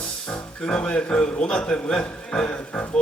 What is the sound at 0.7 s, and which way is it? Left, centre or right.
Music, left.